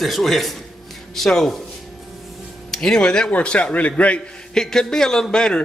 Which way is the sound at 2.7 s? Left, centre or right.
Centre.